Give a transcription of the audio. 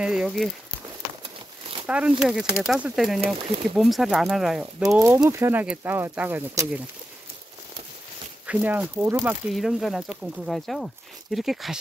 여기 다른 지역에 제가 땄을 때는요, 그렇게 몸살을 안 앓아요. 너무 편하게 따거든요. 거기는 그냥 오르막길 이런 거나 조금 그거죠. 이렇게.